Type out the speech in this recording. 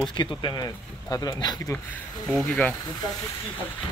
Mosquito 때문에 다들 여기도 모기가.